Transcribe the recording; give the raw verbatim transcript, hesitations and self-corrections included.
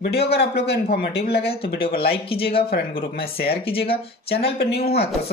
Video अगर आप लोग को इन्फॉर्मेटिव लगे तो वीडियो को लाइक कीजिएगा, फ्रेंड ग्रुप में शेयर कीजिएगा, चैनल पर न्यू हुआ तो।